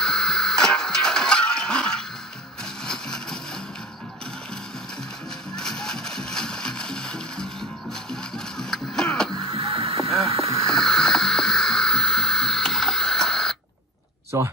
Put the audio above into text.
Rồi.